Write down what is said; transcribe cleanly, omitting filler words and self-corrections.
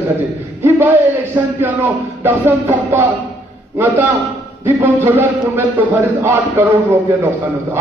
ཆ་ཅེས། འདི་བའི་ཨི་ལེག་ཤན་པི་ཡ་ནོ་དག་སང་ཚག་པ་ང་ཏང་འདི་ཀོན་སུ་ལར་ཀུན་མེད་དོ་ཕ་རིས་ 8 करोड़ रुपया नुकसान होता।